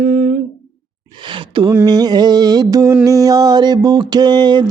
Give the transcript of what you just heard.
তুমি এই দুনিয়ার বুকে।